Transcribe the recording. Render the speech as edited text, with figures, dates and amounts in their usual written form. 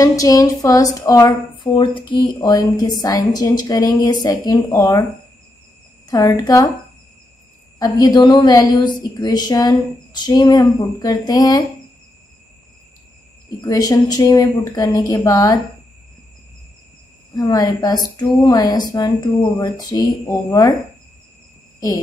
Change first और fourth की और इनके साइन चेंज करेंगे सेकंड और थर्ड का। अब ये दोनों वैल्यूज इक्वेशन 3 में हम पुट करते हैं। इक्वेशन 3 में पुट करने के बाद हमारे पास 2 - 1 2 over 3 over 8।